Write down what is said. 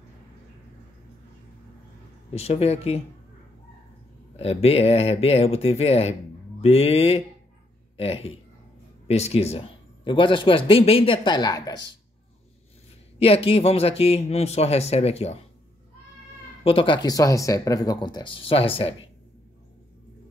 Deixa eu ver aqui. É BR, é BR, eu botei VR. BR. Pesquisa. Eu gosto das coisas bem, bem detalhadas. E aqui, vamos aqui num só recebe aqui, ó. Vou tocar aqui só recebe para ver o que acontece. Só recebe.